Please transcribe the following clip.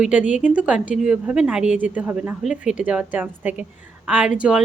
দইটা দিয়ে কিন্তু কন্টিনিউ এভাবে নাড়িয়ে যেতে হবে, না হলে ফেটে যাওয়ার চান্স থাকে। আর জল।